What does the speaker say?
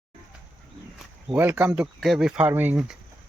Welcome to KB Farming.